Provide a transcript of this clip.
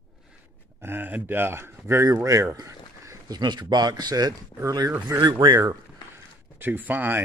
And very rare, as Mr. Box said earlier, very rare to find.